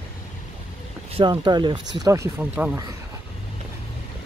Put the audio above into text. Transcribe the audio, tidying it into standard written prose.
Вся Анталия в цветах и фонтанах.